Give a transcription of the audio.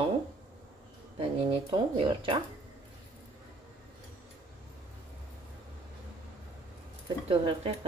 Panini thon ويرجع. فتوه رقيق.